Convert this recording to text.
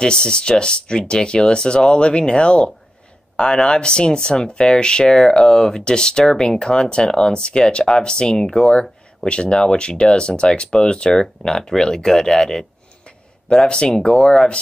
This is just ridiculous as all living hell. And I've seen some fair share of disturbing content on Sketch. I've seen gore, which is not what she does since I exposed her. Not really good at it. But I've seen gore, I've